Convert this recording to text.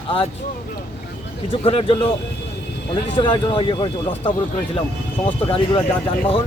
আজ কিছুক্ষণের জন্য, অনির্দিষ্টকালের জন্য ইয়ে করেছি, রাস্তা অবরোধ করেছিলাম। সমস্ত গাড়িগুলো যা যানবাহন।